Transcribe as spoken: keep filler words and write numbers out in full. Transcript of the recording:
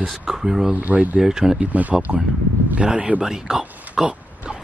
The squirrel right there trying to eat my popcorn. Get out of here, buddy. Go, go.